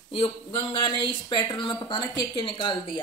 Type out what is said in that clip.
यो गंगा ने इस पैटर्न में पता ना के के निकाल दिया।